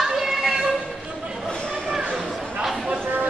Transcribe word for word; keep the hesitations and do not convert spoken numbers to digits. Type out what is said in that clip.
House flipper.